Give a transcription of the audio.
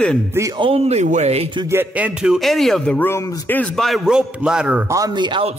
The only way to get into any of the rooms is by rope ladder on the outside.